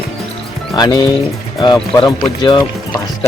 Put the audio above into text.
आणि परमपूज्य भास्कर.